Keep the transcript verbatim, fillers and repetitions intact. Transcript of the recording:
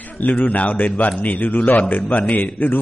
ฤดูหนาวเดินบ้านนี่ฤดูร้อนเดินบ้านนี่ฤดู